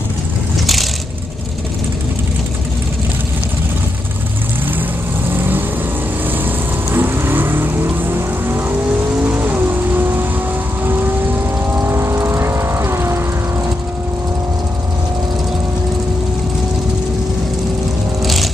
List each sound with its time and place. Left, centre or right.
5.3 s vehicle: right
18.2 s vehicle: centre